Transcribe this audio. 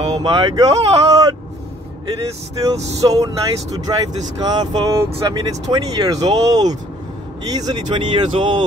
Oh my god! It is still so nice to drive this car, folks. I mean, it's 20 years old. Easily 20 years old.